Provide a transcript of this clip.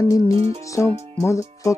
Need some motherfucking.